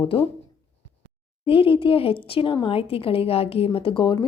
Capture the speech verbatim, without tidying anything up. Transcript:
ಇದೇ ರೀತಿಯ ಹೆಚ್ಚಿನ ಮಾಹಿತಿಗಳಿಗಾಗಿ ಮತ್ತು ಗೌರ್ಮೆಂಟ್.